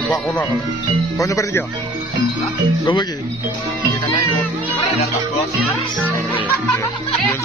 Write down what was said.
Wah, kono kono. Kau nyebar iki ya? Gawe iki. Bos.